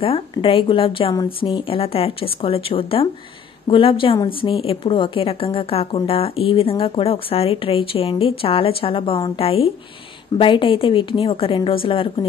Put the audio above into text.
Dry gulab జామున్స్ని ఎలా తయారు చేసుకోవాలో చూద్దాం. గులాబ్ జామున్స్ని ఎప్పుడు ఒకే రకంగా కాకుండా ఈ విధంగా కూడా ఒకసారి ట్రై చేయండి, చాలా చాలా బాగుంటాయి. బయట అయితే వీటిని ఒక 2 రోజుల వరకు